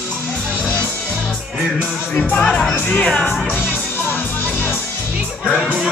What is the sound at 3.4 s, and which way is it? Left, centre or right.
Music, left.